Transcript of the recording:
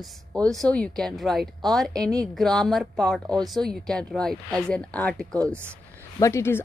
Also you can write, or any grammar part also you can write as an articles, but it is.